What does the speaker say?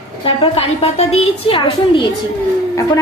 তারপর কারি পাতা দিয়েছি, রসুন দিয়েছি। এখন।